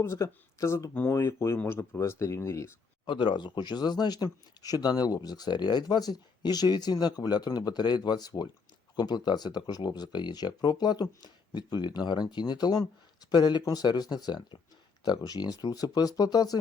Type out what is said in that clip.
Лобзика та за допомогою якої можна провести рівний різ. Одразу хочу зазначити, що даний лобзик серії i20 і живиться він на акумуляторній батареї 20 вольт. В комплектації також лобзика є чек про оплату, відповідно гарантійний талон з переліком сервісних центрів. Також є інструкція по експлуатації.